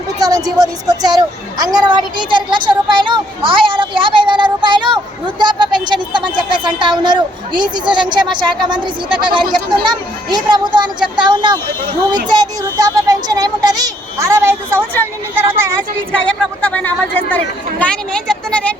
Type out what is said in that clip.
కల్పించాలని జీవో తీసుకొచ్చారు. అంగన్వాడీ టీచర్కి 1,00,000 రూపాయలు, ఆయాలకు 50,000 రూపాయలు వృద్ధాప్య పెన్షన్ ఇస్తామని చెప్పేసి అంటా ఉన్నారు. ఈ శిశు సంక్షేమ శాఖ మంత్రి సీతక్క గారికి చెప్తున్నాం, ఈ ప్రభుత్వానికి చెప్తా ఉన్నాం, నువ్వు ఇచ్చేది వృద్ధాప్య పెన్షన్ ఏముంటది? 65 సంవత్సరాలు నిండిన తర్వాత యాజ్ గా ఏ ప్రభుత్వం అయినా అమలు చేస్తారు. కానీ మేము చెప్తున్నది.